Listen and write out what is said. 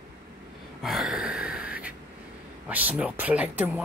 Arrgh. I smell plankton.